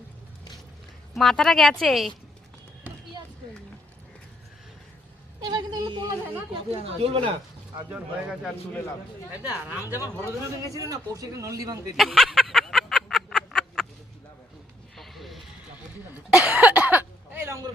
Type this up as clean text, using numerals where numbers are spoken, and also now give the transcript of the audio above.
মাথাটা গেছে। এবার কিন্তু এগুলো তোলা যায় না। তুলবে না, আর যখন হয়ে গেছে আর তুলে লাভ। রাম যখন হরধনু ভেঙেছিল না, কৌশিক নল্লি ভাঙতে। এই লঙ্গর।